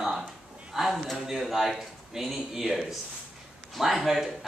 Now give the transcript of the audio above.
Not. I've loved you like many years. My heart.